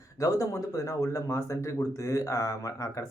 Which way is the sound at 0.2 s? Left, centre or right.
Left.